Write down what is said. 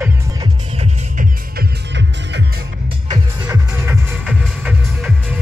(no speech)